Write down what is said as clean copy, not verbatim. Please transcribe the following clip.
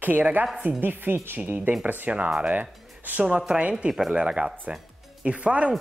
Che i ragazzi difficili da impressionare sono attraenti per le ragazze. E fare un